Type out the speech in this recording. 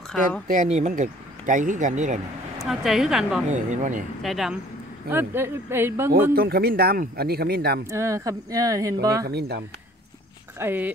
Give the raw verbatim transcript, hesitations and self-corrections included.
ขาว แต่แต่อันนี้มันก็ใจคือกันนี่แหละนี่ เอาใจคือกันบ่ เออเห็นว่านี่ ใจดำเออเออเออเบิ่ง โอ้ เบิ่ง ต้นขมิ้นดำอันนี้ขมิ้นดำ เออครับเออเห็นบ่ ต้นนี้ขมิ้นดำ ไอ้